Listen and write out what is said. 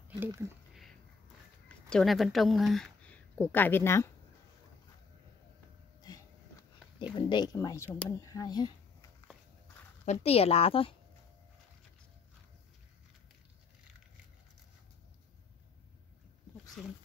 Để chỗ này vẫn trồng củ cải Việt Nam. Để vẫn để cái máy xuống vẫn hai ha. Vẫn tỉa lá thôi.